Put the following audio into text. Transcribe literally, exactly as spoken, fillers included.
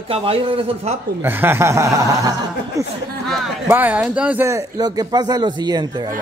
El caballo regresó el sapo, me. Vaya, entonces lo que pasa es lo siguiente, ¿verdad?